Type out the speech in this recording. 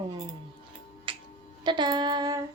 Tata.